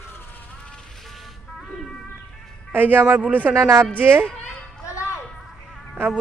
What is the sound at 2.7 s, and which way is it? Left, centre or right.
Speech, right.